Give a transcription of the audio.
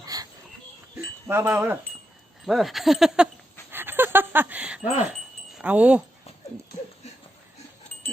มามามา มา มา เอา